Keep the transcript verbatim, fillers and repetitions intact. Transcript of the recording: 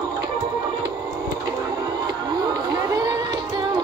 Maybe tonight.